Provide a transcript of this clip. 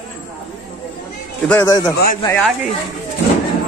इधर इधर इधर। बस भाई आ गई।